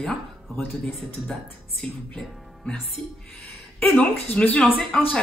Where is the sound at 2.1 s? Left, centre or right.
Centre.